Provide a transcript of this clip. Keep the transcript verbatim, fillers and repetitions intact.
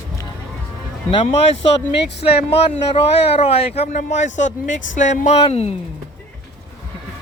น้ำอ้อยสด mix lemon อร่อยอร่อยครับน้ำอ้อยสด mix lemon.